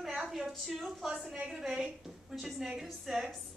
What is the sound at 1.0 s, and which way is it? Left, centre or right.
A woman's voice, centre.